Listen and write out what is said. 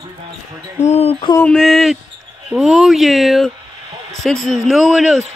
Oh, Comet. Oh, yeah. Since there's no one else.